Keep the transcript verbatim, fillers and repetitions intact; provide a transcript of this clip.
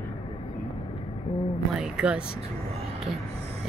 Oh my gosh. Okay.